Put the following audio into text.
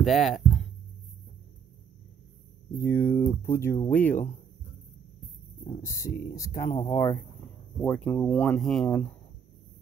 That you put your wheel. Let's see, it's kind of hard working with one hand.